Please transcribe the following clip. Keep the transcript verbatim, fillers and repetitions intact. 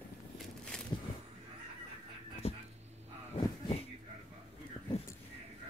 Uh, you've got a booger.